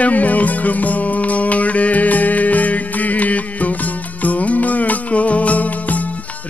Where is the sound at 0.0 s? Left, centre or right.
Left.